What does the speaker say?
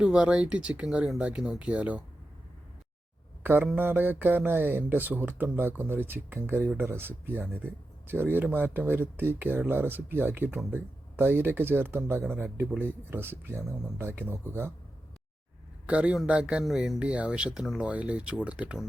ഒരു variety chicken കറി ഉണ്ടാക്കി നോക്കിയാലോ? കർണാടകക്കാരനായ എന്റെ സുഹൃത്തുണ്ടാക്കുന്നൊരു ചിക്കൻ കറിയുടെ റെസിപ്പിയാണിത്. ചെറിയൊരു മാറ്റം വരുത്തി കേരള റെസിപ്പി ആക്കിയിട്ടുണ്ട്. തൈരൊക്കെ ചേർത്തുണ്ടാക്കുന്ന ഒരു അടിപൊളി റെസിപ്പിയാണ്, ഒന്ന് ഉണ്ടാക്കി നോക്കുക. കറി ഉണ്ടാക്കാൻ വേണ്ടി ആവശ്യത്തിനുള്ള ഓയിൽ ഒഴിച്ച് കൊടുത്തിട്ടുണ്ട്.